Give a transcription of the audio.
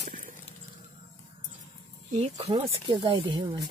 ये खोस के गए रहे।